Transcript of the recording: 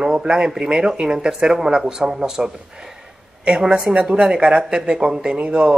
Nuevo plan en primero y no en tercero como la cursamos nosotros. Es una asignatura de carácter de contenido.